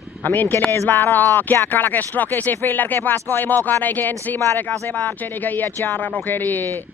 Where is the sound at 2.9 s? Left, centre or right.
Left.